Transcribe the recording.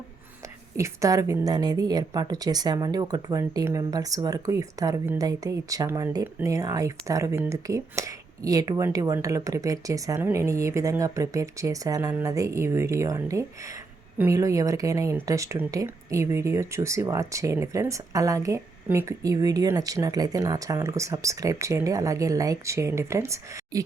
ఇఫ్తార్ విందు అనేది ఏర్పాటు చేశామండి. ఒక 20 మెంబర్స్ వరకు ఇఫ్తార్ విందు అయితే ఇచ్చామండి. నేను ఆ ఇఫ్తార్ విందుకి ఎటువంటి వంటలు ప్రిపేర్ చేశాను, నేను ఏ విధంగా ప్రిపేర్ చేశాను అన్నది ఈ వీడియో అండి. మీలో ఎవరికైనా ఇంట్రెస్ట్ ఉంటే ఈ వీడియో చూసి వాచ్ చేయండి ఫ్రెండ్స్. అలాగే మీకు ఈ వీడియో నచ్చినట్లయితే నా ఛానల్కు సబ్స్క్రైబ్ చేయండి, అలాగే లైక్ చేయండి ఫ్రెండ్స్. ఈ